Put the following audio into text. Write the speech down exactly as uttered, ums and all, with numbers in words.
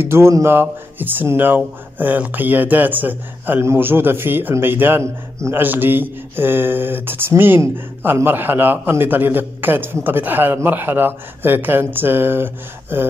بدون ما يتسناو القيادات الموجودة في الميدان من أجل تتمين المرحلة النضالية اللي كانت في طبيعة الحال مرحلة كانت.